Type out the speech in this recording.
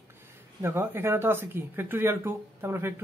দেখো, এখানে তো আছে কি ফ্যাক্টোরিয়াল 2, আমরা।